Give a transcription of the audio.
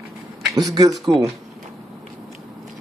It's a good school.